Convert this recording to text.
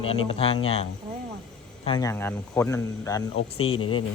อันนี้มันทางย่าง ทางย่างอันคนอันออกซี่นี่เด้นี่